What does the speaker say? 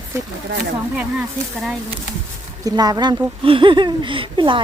10 ก็ได้ สองแพ็ค 50 ก็ได้ลูก กินหลายปานนั้นพุ คือหลาย